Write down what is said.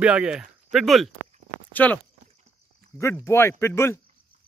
भी आ गया है पिटबुल, चलो good boy pitbull.